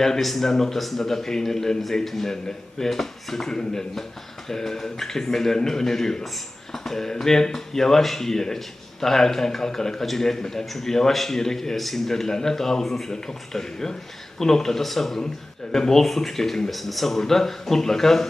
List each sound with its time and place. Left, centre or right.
0.2 s a man's voice: centre
10.9 s speech: centre